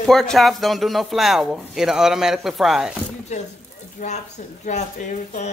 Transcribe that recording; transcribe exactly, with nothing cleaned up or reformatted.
Pork chops don't do no flour. It'll automatically fry it. You just drops and drop everything.